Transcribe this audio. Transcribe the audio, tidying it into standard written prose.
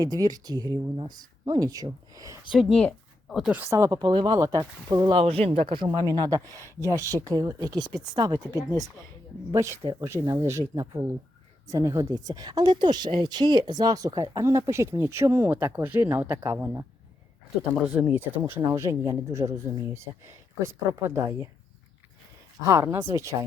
Двір тігрів у нас. Ну нічого. Сьогодні, отож встала, пополивала, так полила ожину, да кажу, мамі треба ящики якісь підставити під низ. Бачите, ожина лежить на полу. Це не годиться. Але то ж, чи засуха, а ну напишіть мені, чому так ожина, отака вона. Хто там розуміється, тому що на ожині я не дуже розуміюся. Якось пропадає. Гарна, звичайно.